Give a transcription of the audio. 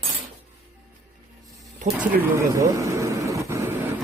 토치를 이용해서.